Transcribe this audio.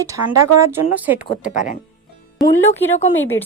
ঠান্ডা করার জন্য সেট করতে পারেন। মূল্য কীরকম এই বেড?